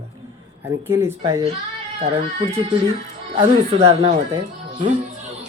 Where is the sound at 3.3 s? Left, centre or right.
Right.